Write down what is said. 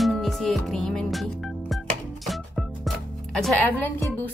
मुन्नी सी ये क्रीम इनकी। अच्छा, एवलिन की।